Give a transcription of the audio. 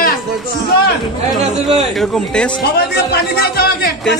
এরকম টেস্ট?